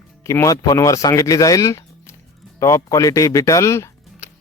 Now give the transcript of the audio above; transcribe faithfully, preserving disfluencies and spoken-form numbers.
किंमत फोनवर सांगितली जाईल. Top quality beetle.